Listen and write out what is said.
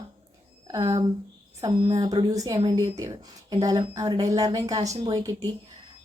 Produce ചെയ്യാൻ വേണ്ടി എത്തിയത്. എന്തായാലും അവരുടെ എല്ലാവരുടെയും കാശും പോയി കിട്ടി.